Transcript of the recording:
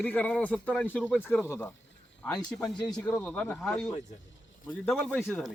करणारा 70-80 रुपयेच करत होता, 80-85 करत होता आणि हा म्हणजे डबल पैसे झाले.